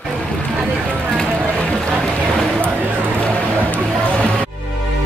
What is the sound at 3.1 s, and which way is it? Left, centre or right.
Music, centre.